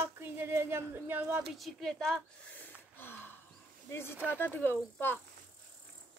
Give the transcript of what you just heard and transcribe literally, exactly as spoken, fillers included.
Câinele, mi-am, mi-am luat bicicleta. Deshidratat rău, pa!